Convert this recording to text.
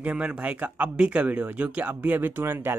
Gamer भाई का अभी का वीडियो जो कि अभी अभी तुरंत डाला।